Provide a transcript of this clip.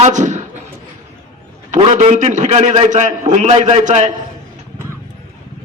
आज पुढे 2-3 ठिकाणी जायचं आहे, भूमलाही जायचं आहे.